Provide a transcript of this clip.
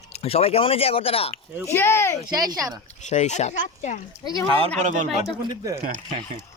সবাই কেমন হয়েছে ভর্তাটা? সেই স্বাদ। সেই স্বাদ। খাওয়ার পরে বলবো।